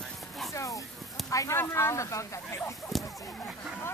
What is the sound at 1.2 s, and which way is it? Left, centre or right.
Speech, left.